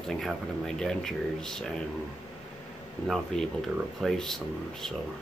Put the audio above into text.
Something happened to my dentures and not be able to replace them, so.